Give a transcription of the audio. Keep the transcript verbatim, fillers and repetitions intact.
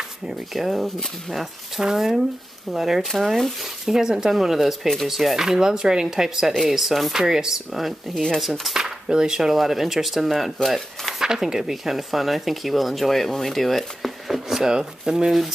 Here we go, math time, letter time. He hasn't done one of those pages yet, and he loves writing typeset A's, so I'm curious. Uh, he hasn't really showed a lot of interest in that, but I think it'd be kind of fun. I think he will enjoy it when we do it. So the moods.